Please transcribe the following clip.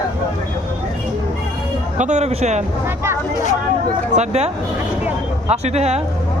কত করে কুশেন? চারটা 80 টাকা।